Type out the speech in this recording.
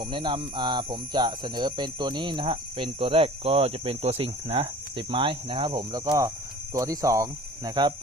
ผมแนะนำผมจะเสนอเป็นตัวนี้นะฮะเป็นตัวแรกก็จะเป็นตัวซิงนะ10ไม้นะครับผมแล้วก็ตัวที่2นะครับ